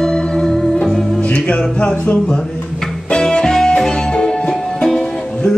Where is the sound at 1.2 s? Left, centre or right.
Left.